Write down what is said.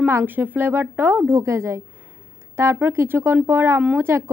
মাংসের ফ্লেভারটাও ঢুকে যায়। তারপর কিছুক্ষণ পর আম্মু চেক।